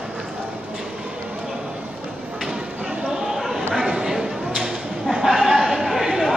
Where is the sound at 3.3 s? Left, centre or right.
Centre.